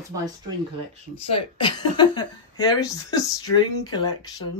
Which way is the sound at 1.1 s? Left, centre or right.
Centre.